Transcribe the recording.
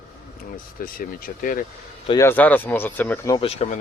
Ось 107,4. То я зараз можу цими кнопочками.